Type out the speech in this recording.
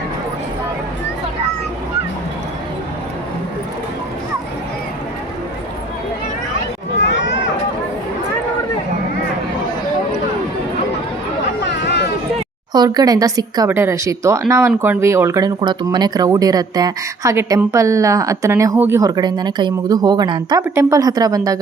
ಹೊರಗಡೆಯಿಂದ ಸಿಕ್ಕಾಪಟ್ಟೆ ರಶ್ ಇತ್ತು. ನಾವು ಅಂದ್ಕೊಂಡ್ವಿ ಒಳಗಡೆನೂ ಕೂಡ ತುಂಬಾ ಕ್ರೌಡ್ ಇರುತ್ತೆ, ಹಾಗೆ ಟೆಂಪಲ್ ಹತ್ರನೇ ಹೋಗಿ ಹೊರಗಡೆಯಿಂದನೇ ಕೈ ಮುಗಿದು ಹೋಗೋಣ ಅಂತ. ಬಟ್ ಟೆಂಪಲ್ ಹತ್ರ ಬಂದಾಗ.